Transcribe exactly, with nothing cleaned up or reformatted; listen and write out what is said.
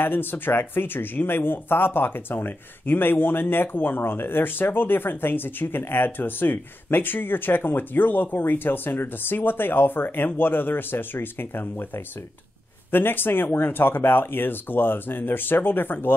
And subtract features. You may want thigh pockets on it. You may want a neck warmer on it. There's several different things that you can add to a suit. Make sure you're checking with your local retail center to see what they offer and what other accessories can come with a suit. The next thing that we're gonna talk about is gloves, and there's several different gloves.